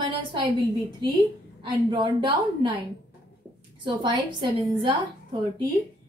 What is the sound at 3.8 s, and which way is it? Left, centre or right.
A woman's voice, centre.